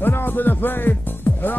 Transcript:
And on to the three. And